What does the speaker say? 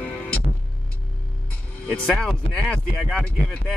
It sounds nasty, I gotta give it that.